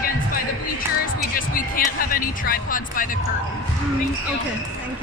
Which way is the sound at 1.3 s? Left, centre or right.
Left.